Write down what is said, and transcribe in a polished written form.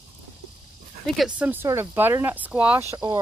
I think it's some sort of butternut squash or